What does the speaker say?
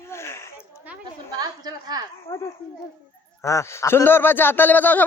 হ্যাঁ। সুন্দর বাজে, হাততালি বাজাও।